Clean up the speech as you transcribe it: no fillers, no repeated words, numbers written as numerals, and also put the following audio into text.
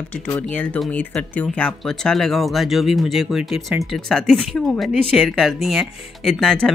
Tutorial. तो उम्मीद करती हूँ कि आपको अच्छा लगा होगा। जो भी मुझे कोई tips and tricks आती थी वो मैंने शेयर कर दी हैं। इतना अच्छा।